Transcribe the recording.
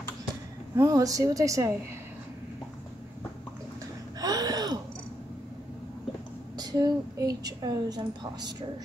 Oh, let's see what they say. Oh! 2 HOs imposters.